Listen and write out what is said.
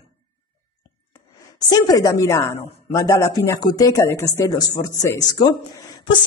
Sempre da Milano, ma dalla Pinacoteca del Castello Sforzesco, possiamo